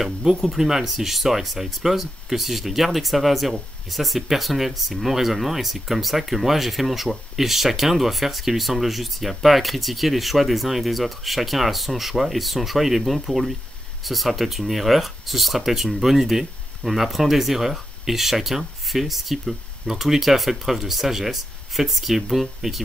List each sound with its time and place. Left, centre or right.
0.2 s speech: centre